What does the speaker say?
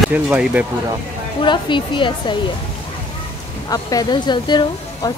Chill vibe है पूरा। पूरा फीफी ऐसा ही है। आप पैदल चलते रहो और।